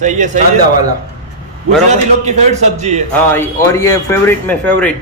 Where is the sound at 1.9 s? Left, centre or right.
Right.